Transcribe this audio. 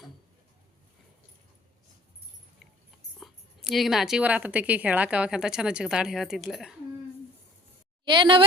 ಈಗ ನಾಚಿಗೆ ಬರಾತೈತಿ ಹೇಳಾಕ ಅವಾಗ ಅಂತ ಚಂದ ಜಿಗ್ದಾಡ್ ಹೇಳ್ತಿದ್ಲು. ಏನವ?